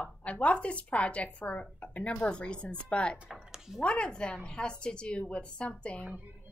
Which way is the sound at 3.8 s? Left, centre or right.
Centre.